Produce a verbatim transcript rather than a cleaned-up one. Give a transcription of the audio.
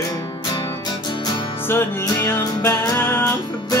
Suddenly I'm bound for